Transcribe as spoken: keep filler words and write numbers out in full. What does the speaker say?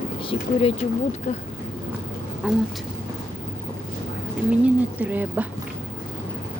Всі курять у будках. От. А мені не треба.